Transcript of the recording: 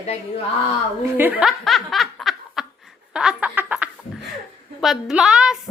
ಬದ್ಮಾಸ್.